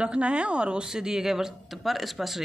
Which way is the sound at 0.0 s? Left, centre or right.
Right.